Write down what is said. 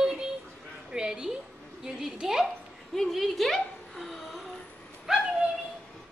Baby. Ready? You gonna do it again? You gonna do it again? Happy baby!